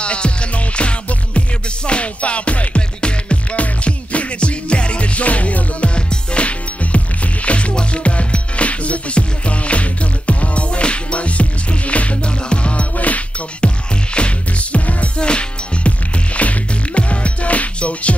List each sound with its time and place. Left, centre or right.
0.0 s music: left